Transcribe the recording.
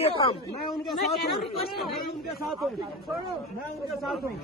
काम। मैं उनके साथ हूँ, मैं उनके साथ हूँ, मैं उनके साथ हूँ।